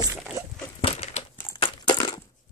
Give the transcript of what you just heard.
This one.